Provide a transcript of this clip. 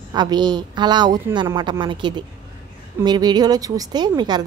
అవి అలా అవుతుందన్నమాట మనకి. ఇది మీరు వీడియోలో చూస్తే మీకు అర్థం.